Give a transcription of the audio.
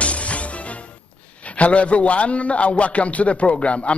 Hello everyone and welcome to the program. I'm